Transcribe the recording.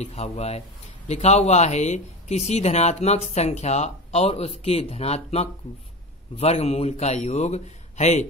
लिखा हुआ है किसी धनात्मक संख्या और उसके धनात्मक वर्गमूल का योग है।